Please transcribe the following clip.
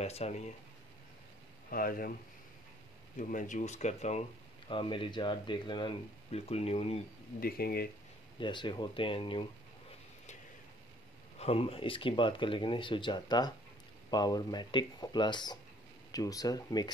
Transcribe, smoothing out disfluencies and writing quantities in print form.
ऐसा नहीं है। आज हम जो मैं जूस करता हूँ, आप मेरे जार देख लेना, बिल्कुल न्यू नहीं दिखेंगे जैसे होते हैं न्यू। हम इसकी बात कर लेंगे Sujata Powermatic plus juicer mix।